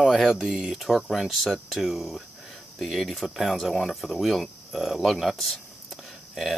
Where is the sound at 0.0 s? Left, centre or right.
Centre.